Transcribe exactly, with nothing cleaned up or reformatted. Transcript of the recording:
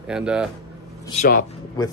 and uh, shop with.